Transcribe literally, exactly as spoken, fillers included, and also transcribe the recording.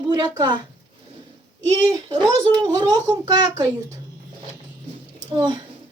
Буряка. І розовим горохом какають. О.